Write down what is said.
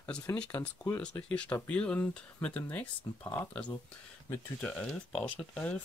Also finde ich ganz cool, ist richtig stabil und mit dem nächsten Part, also mit Tüte 11, Bauschritt 11,